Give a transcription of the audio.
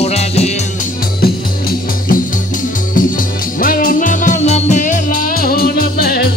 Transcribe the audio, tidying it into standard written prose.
Ma non una bella, una bella.